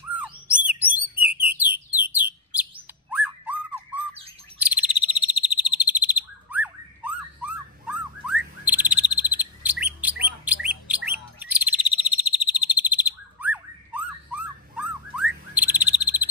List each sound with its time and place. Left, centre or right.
0.1 s bird: centre
4.6 s frog: centre
11.1 s bird: centre